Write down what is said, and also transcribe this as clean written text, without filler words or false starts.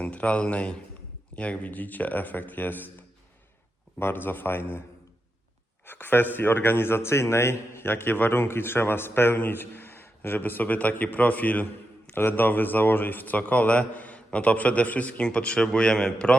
Centralnej. Jak widzicie, efekt jest bardzo fajny. W kwestii organizacyjnej, jakie warunki trzeba spełnić, żeby sobie taki profil LEDowy założyć w cokole, no to przede wszystkim potrzebujemy prąd.